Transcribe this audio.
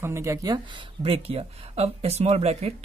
हमने क्या किया, ब्रेक किया। अब स्मॉल ब्रैकेट।